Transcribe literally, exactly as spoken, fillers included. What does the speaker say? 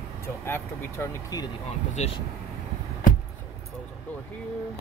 until after we turn the key to the on position. So we'll close our door here.